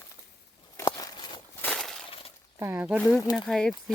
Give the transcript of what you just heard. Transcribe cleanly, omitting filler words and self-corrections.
ป่าก็ลึกนะคะ FC.